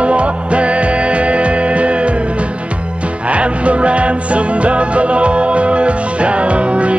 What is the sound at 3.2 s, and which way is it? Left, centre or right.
Music, right.